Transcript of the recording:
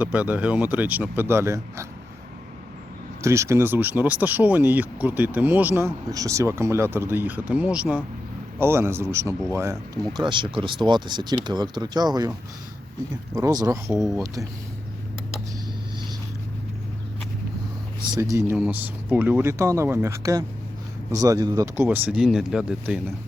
Велосипеда геометрично педалі трішки незручно розташовані, їх крутити можна, якщо сів акумулятор, доїхати можна, але незручно буває. Тому краще користуватися тільки електротягою і розраховувати. Сидіння у нас поліуретанове, м'яке, ззаді додаткове сидіння для дитини.